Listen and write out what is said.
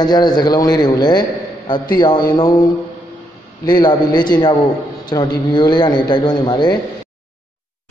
ကြတဲ့စကားလုံးလေးတွေကိုလည်းသိအောင်အရင်ဆုံးလေ့လာပြီးလေ့ကျင့်ကြဖို့ကျွန်တော်ဒီဗီဒီယိုလေးကနေတိုက်တွန်းနေပါတယ်။